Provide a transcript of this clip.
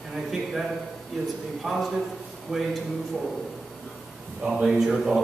And I think that is a positive way to move forward. Tom Leeds, your thoughts?